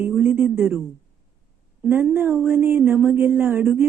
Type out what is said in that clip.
ಉಳಿದಿದ್ದರು. ನನ್ನ ಅವ್ವನೇ ನಮಗೆಲ್ಲ ಅಡುಗೆ.